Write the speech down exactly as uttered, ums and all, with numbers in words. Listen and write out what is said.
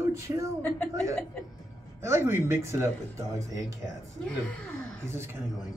Chill. I, I like we mix it up with dogs and cats. Yeah. He's just kind of going.